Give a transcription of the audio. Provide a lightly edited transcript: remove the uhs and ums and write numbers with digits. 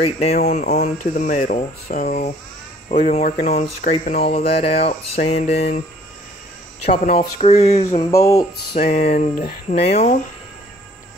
Down onto the metal. So we've been working on scraping all of that out, sanding, chopping off screws and bolts, and now